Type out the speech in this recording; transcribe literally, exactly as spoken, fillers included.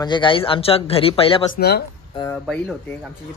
म्हणजे गाईज, आमच्या घरी पहिल्यापासून बैल होते. आमची जी.